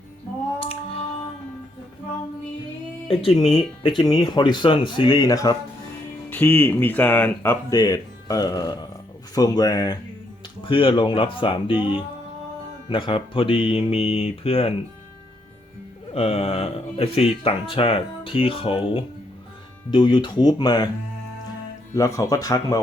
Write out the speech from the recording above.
XGIMI Horizon Series นะครับ ที่มีการอัปเดตเฟิร์มแวร์เพื่อรองรับ 3D นะครับ พอดีมีเพื่อนFC ต่างชาติที่เขาดู YouTube มา แล้วเขาก็ทักมา